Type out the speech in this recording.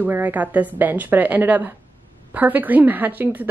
Where I got this bench, but it ended up perfectly matching to